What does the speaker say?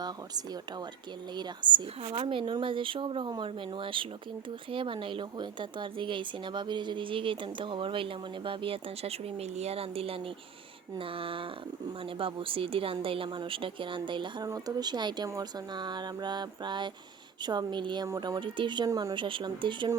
করছি, ওটাও আর কি এর লাগি রাখছি। খাবার মেনুর মাঝে সব রকমের মেনু আসলো, কিন্তু খেয়ে বানাইলো তা তো আর জিগাইছি না। বাবিরে যদি জিগাইতাম তো খবর পাইলাম, মানে বাবি আর তার শাশুড়ি মিলিয়া রান্দিলানি না, মানে বাবুসি দি রান্দাইলা, মানুষটাকে রান্দাইলা, কারণ অত বেশি আইটেম করছো না। আর আমরা প্রায় সব মিলিয়ে মোটামুটি 30 জন মানুষ আসলাম, 30 জন।